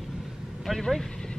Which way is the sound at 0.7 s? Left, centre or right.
Centre.